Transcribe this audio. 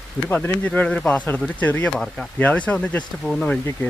ഒരു 15 രൂപയുടെ ഒരു പാസ് എടുത്ത് ഒരു ചെറിയ പാർക്ക്, അത്യാവശ്യം ഒന്ന് ജസ്റ്റ് പോകുന്ന വഴിക്ക്.